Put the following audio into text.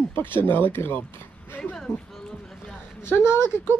Pak Chanelleke erop. Ik ben een film, ja. Chanelleke, kom.